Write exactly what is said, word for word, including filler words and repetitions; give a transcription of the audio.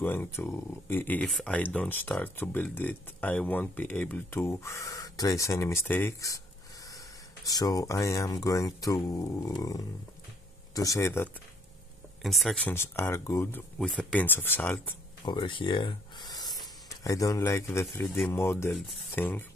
Going to, if I don't start to build it, I won't be able to trace any mistakes. So I am going to to say that instructions are good with a pinch of salt over here. I don't like the three D modeled thing.